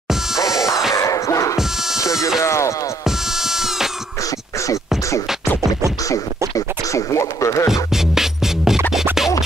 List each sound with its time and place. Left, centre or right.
0.4 s music: left
0.9 s a sound: left
2.4 s music: left
3.3 s music: centre
6.5 s music: left
7.9 s music: centre